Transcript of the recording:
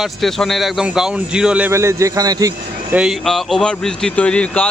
স্টেশনের একদম ground zero লেভেলে, যেখানে ঠিক এই ওভারব্রিজটি তৈরির কাজ।